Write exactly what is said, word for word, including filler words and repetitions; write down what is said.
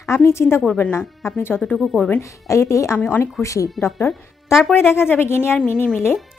আপনি চিন্তা করবেন না, আপনি যতটুকু করবেন এতেই আমি অনেক খুশি ডক্টর। তারপরে দেখা যাবে গিনি আর মিনি মিলে।